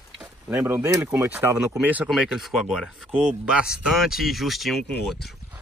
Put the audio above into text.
Lembram dele como é que estava no começo, como é que ele ficou agora? Ficou bastante justinho um com o outro.